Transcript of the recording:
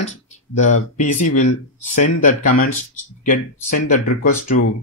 The PC will send that commands, send that request to